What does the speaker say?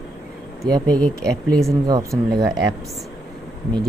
तो यहाँ पे एक एप्लीकेशन का ऑप्शन मिलेगा, ऐप्स।